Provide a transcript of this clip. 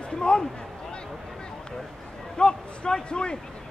Come on. Doc, straight to him.